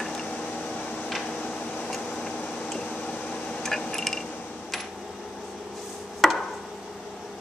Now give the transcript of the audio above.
(no speech)